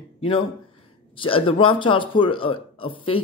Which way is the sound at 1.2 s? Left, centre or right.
Centre.